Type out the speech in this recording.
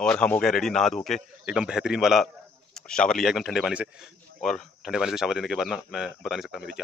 और हम हो गए रेडी, नहा धो के एकदम बेहतरीन वाला शावर लिया एकदम ठंडे पानी से। और ठंडे पानी से शावर लेने के बाद ना मैं बता नहीं सकता मेरी क्या।